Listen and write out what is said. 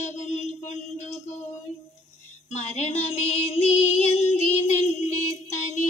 കൊണ്ടുപോയി. മരണമേ നീ എന്തിനെന്നെ തനി.